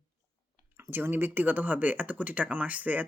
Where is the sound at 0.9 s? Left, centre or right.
Right.